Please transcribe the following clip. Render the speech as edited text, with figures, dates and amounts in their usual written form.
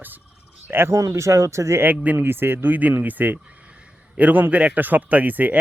এখন বিষয় হচ্ছে যে একদিন গেছে, দুই দিন গেছে, এরকম করে একটা সপ্তাহ গেছে।